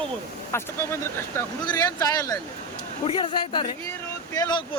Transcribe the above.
ಅಷ್ಟು ಬಂದ್ರೆ ಕಷ್ಟ, ಹುಡುಗರು ಏನ್ ಸಾಯಲ್ಲ ಇಲ್ಲಿ. ಹುಡುಗಿಯರು ಸಾಯ್ತಾರೆ. ಹುಡುಗಿರು ತೇಲ್ ಹೋಗ್ಬೋದು.